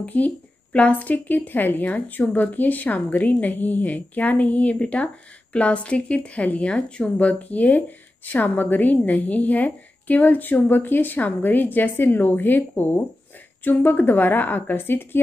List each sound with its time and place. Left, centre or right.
0.0 s a woman's voice: left